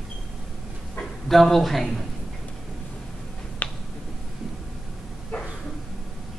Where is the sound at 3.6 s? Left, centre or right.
Left.